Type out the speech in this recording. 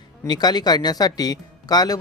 निकाली काढण्यासाठी काल.